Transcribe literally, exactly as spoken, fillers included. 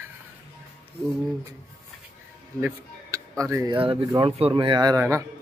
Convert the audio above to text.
Lift, अरे यार अभी ग्राउंड फ्लोर में है, आ रहा है ना।